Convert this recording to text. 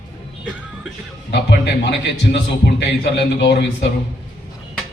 డబ్బంటే మనకే చిన్న చూపు ఉంటే ఇతరులు ఎందుకు గౌరవిస్తారు?